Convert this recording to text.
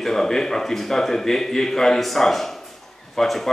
Litera B, activitate de ecarisaj. Face